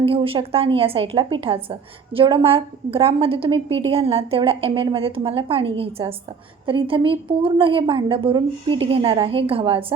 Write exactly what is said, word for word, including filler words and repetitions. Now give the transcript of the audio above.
घेऊ शकता आणि या साईडला पिठाचं. जेवढं मार्क ग्राममध्ये तुम्ही पीठ घ्याल ना, तेवढ्या एम एलमध्ये तुम्हाला पाणी घ्यायचं असतं. तर इथं मी पूर्ण हे भांडं भरून पीठ घेणार आहे गव्हाचं.